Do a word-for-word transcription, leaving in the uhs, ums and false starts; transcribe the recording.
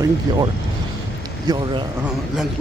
Your your uh, language.